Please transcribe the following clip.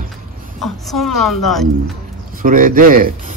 あ、そうなんだ。うん、それで。